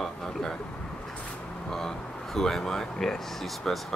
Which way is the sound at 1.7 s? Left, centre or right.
Centre.